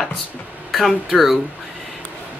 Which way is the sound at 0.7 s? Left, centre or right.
Centre.